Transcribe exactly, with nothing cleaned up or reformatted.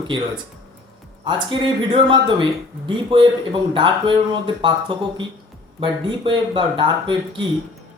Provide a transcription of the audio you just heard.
লুকিয়ে রয়েছে। আজকের এই ভিডিওর মাধ্যমে ডিপ ওয়েব এবং ডার্ক ওয়েবের মধ্যে পার্থক্য কী, বা ডিপ ওয়েব বা ডার্ক ওয়েব কী।